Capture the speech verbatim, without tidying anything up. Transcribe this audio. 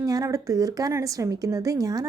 ഞാൻ അവിടെ തീർക്കാനാണ് ശ്രമിക്കുന്നത്. ഞാൻ.